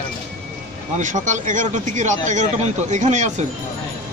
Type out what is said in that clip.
মানে সকাল 11টা থেকে রাত 11টা পর্যন্ত এখানেই আছেন?